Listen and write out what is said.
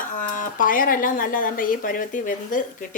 പയറെല്ലാം നല്ലതാണ്ട് ഈ പരുവത്തിൽ വെന്ത് കിട്ടി.